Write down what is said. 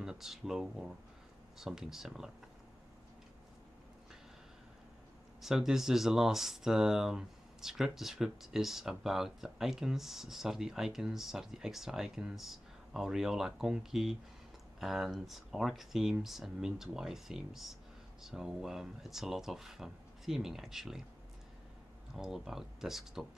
Not slow or something similar. So this is the last script. The script is about the icons, Sardi icons, Sardi extra icons, Aureola Conky, and Arc themes and Mint Y themes. So it's a lot of theming actually, all about desktop.